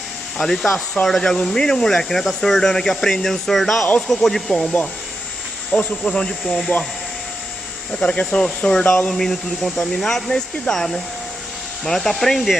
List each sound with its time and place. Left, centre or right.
0.4 s speech: centre
2.0 s speech: centre
6.7 s speech: left
8.0 s speech: left
9.1 s speech: centre